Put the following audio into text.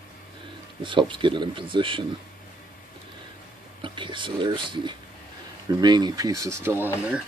This helps get it in position. Okay, so there's the remaining pieces still on there.